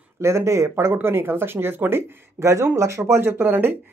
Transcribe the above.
లేదంటే పడగొట్టుకొని కన్స్ట్రక్షన్ చేసుకోండి. గజం 1,00,000 రూపాయలు చెప్తున్నారండి.